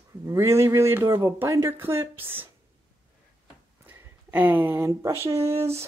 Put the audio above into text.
Really, really adorable binder clips and brushes.